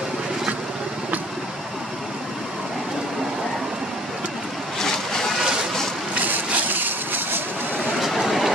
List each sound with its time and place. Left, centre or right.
4.7 s boat: centre
6.2 s a sound: right
8.0 s vehicle: centre